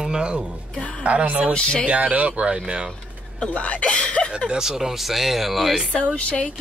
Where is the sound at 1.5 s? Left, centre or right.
Left.